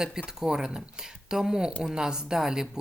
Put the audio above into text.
Під коренем. Тому у нас далі